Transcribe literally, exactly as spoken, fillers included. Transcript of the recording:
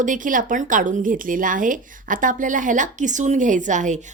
देखील आपण काढून घेतलेला आहे. आता आपल्याला ह्याला किसून घ्यायचं आहे.